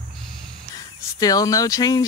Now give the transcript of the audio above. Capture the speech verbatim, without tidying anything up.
Still no change.